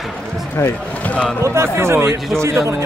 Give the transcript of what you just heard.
ですね。はい。今日非常に。